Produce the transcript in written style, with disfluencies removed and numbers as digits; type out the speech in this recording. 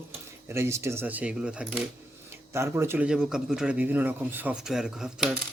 Resistance আছে, এগুলো থাকবে। তারপরে চলে যাব কম্পিউটারে বিভিন্ন রকম সফটওয়্যার।